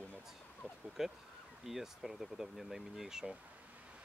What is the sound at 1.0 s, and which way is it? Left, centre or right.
Speech, centre.